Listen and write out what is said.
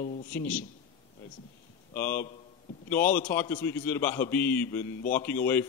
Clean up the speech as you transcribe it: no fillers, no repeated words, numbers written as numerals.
Finish him. Nice. All the talk this week has been about Khabib and walking away.